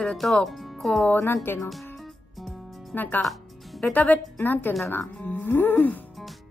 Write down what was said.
ると、こう、なんていうの、なんか、ベタベタ、なんていうんだろうな。